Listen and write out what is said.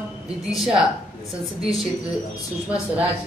विदिशा संसदीय क्षेत्र सुषमा स्वराज।